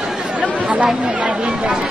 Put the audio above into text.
Alai.